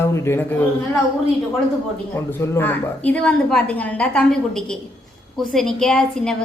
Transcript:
எனக்கு நல்லா ஊறிட்டு கொளுத்து போட்டீங்க. கொண்டு சொல்லுவோம். இது வந்து பார்த்தீங்கன்னா தம்பி குட்டிக்கு குசனிக்க சின்ன.